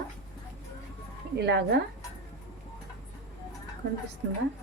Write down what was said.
ఇలాగా కనిపిస్తుందా?